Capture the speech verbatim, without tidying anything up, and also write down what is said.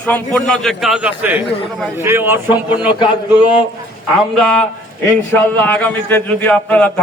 সম্পূর্ণ যে কাজ আছে, সেই অসম্পূর্ণ কাজগুলো আমরা ইনশাল্লাহ আগামীতে যদি আপনারা।